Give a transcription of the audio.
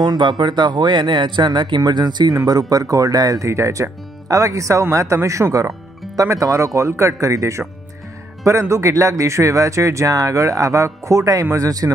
Phone વાપરતા હોય અને અચાનક ઇમરજન્સી નંબર ઉપર કોલ ડાયલ થઈ જાય છે. આવા કિસ્સાઓમાં તમે શું કરો? તમે તમારો કોલ કટ કરી દેશો. પરંતુ કેટલાક દેશો એવા છે જ્યાં આગળ આવા ખોટા ઇમરજન્સી